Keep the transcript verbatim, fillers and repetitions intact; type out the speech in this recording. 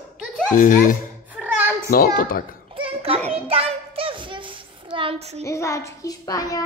To też Yy, jest Francja. No, to tak. Ten kapitan też jest z Francji. Zobacz, Hiszpania.